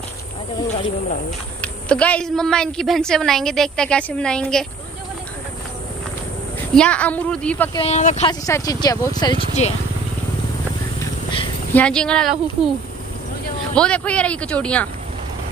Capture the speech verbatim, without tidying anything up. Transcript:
गाड़ी में बनाएंगे। तो गाइस मम्मा इनकी भैंसे बनाएंगे, देखते हैं कैसे बनाएंगे। यहाँ अमरूद भी पके हुए हैं, यहाँ खासी सारी चीजें हैं, बहुत सारी चीजें हैं। यहाँ जिंगड़ा लहू, वो देखो ये रही कचौड़ियाँ।